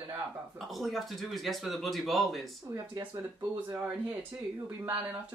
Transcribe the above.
Don't know about football. All you have to do is guess where the bloody ball is. We have to guess where the balls are in here too. You'll be man enough to